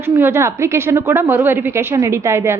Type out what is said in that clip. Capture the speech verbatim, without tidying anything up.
ಯೋಜನಾ application ಕೂಡ ಮರು verification ನಡೀತಾ ಇದೆ.